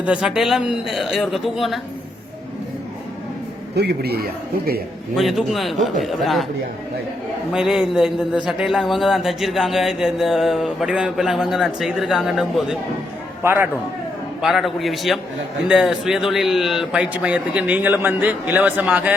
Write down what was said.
இந்த சட்டையெல்லாம் ஒரு தூக்குங்கண்ணா. தூக்கி பிடி ஐயா, தூக்கு ஐயா. கொஞ்சம் தூக்குங்க. உண்மையிலேயே இந்த இந்த இந்த சட்டையெல்லாம் இவங்க தான் தைச்சிருக்காங்க. இந்த வடிவமைப்பெல்லாம் இவங்க தான் செய்திருக்காங்கன்னும் போது பாராட்டணும், பாராட்டக்கூடிய விஷயம். இந்த சுயதொழில் பயிற்சி மையத்துக்கு நீங்களும் வந்து இலவசமாக.